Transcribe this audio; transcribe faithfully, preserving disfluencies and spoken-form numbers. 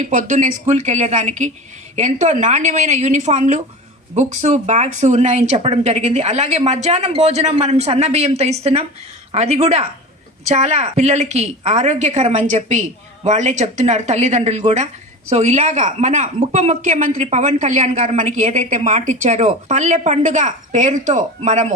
పొద్దున్నే స్కూల్కి వెళ్ళేదానికి ఎంతో నాణ్యమైన యూనిఫామ్లు, బుక్స్, బ్యాగ్స్ ఉన్నాయని చెప్పడం జరిగింది. అలాగే మధ్యాహ్నం భోజనం మనం సన్న బియ్యంతో ఇస్తున్నాం. అది కూడా చాలా పిల్లలకి ఆరోగ్యకరం అని చెప్పి వాళ్ళే చెప్తున్నారు, తల్లిదండ్రులు కూడా. సో ఇలాగా మన ఉప ముఖ్యమంత్రి పవన్ కళ్యాణ్ గారు మనకి ఏదైతే మాట ఇచ్చారో, పల్లె పండుగ పేరుతో మనము.